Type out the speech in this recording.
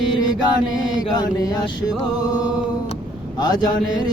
গানে গানে আসবো, আজানের।